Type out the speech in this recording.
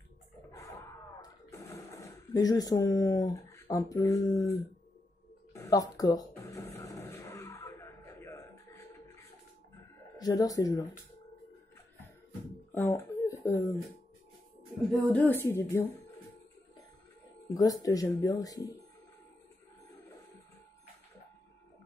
Mes jeux sont un peu hardcore. J'adore ces jeux-là. Alors, BO2 aussi, il est bien. Ghost, j'aime bien aussi.